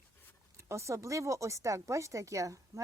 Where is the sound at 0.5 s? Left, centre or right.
Right.